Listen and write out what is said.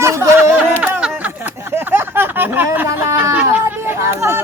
দুধের। না না।